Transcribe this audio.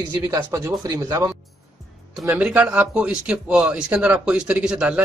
GB के आसपास जो वो फ्री मिलता है। अब तो मेमोरी कार्ड आपको इसके अंदर आपको इस तरीके से डालना।